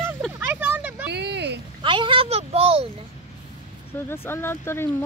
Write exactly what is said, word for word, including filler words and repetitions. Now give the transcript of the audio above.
I found a bone. I have a bone. So that's a lot to remove.